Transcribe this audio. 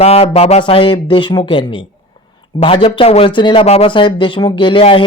बाबासाहेब देशमुख यांनी. भाजपच्या वळचणीला बाबासाहेब देशमुख गेले आहे.